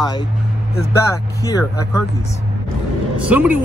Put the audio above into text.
Is back here at Carkeys. Somebody